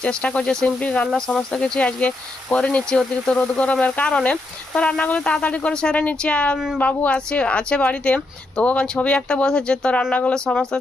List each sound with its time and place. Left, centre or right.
0.0 s speech: centre